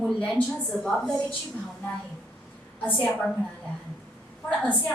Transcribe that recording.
मूल्यांच्या जबाबदारीची भावना आहे असे आपण म्हणाले आहात. पण असे.